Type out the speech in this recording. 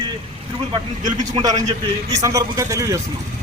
తిరుపతి పట్టణం గెలిపించుకుంటారని చెప్పి ఈ సందర్భంగా తెలియజేస్తున్నాం.